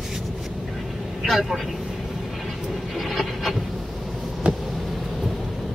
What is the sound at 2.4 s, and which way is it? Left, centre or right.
Vehicle, centre.